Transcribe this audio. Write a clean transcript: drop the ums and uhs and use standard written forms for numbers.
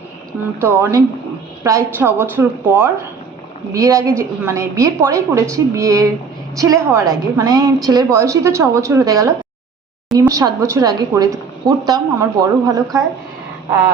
তো অনেক প্রায় 6 বছর পর, বিয়ের আগে মানে বিয়ের পরেই করেছি, বিয়ের ছেলে হওয়ার আগে, মানে ছেলের বয়সই তো 6 বছর হতে গেল, মিনিমাম 7 বছর আগে করতাম। আমার বড় ভালো খায়।